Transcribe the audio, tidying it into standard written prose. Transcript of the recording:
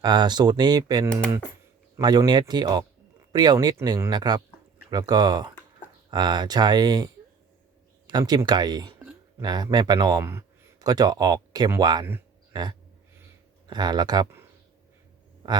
สูตรนี้เป็น มายองเนสที่ออกเปรี้ยวนิดหนึ่งนะครับ แล้วก็ ใช้ น้ำจิ้มไก่ นะแม่ประนอมก็จะออกเค็มหวานนะ แล้วครับ